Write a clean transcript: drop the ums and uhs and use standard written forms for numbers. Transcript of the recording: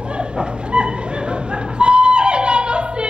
Ore, nano.